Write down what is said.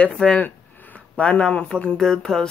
Different, but I know I'm a fucking good person.